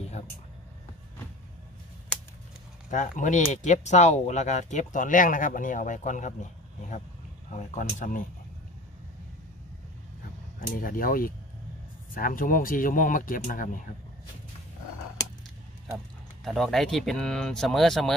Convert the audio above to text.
ครับ กะมื้อนี้เก็บเช้าแล้วก็เก็บตอนแลงนะครับ อันนี้เอาไว้ก่อนครับนี่ นี่ครับ เอาไว้ก่อนส่ำนี้ครับ อันนี้ก็เดี๋ยวอีก 3 ชั่วโมง 4 ชั่วโมงมาเก็บนะครับนี่ครับ ครับ ถ้าดอกใดที่เป็นเสมอเสมอ